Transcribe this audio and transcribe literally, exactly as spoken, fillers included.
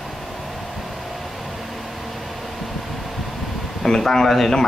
Mình tăng lên thì nó mạnh.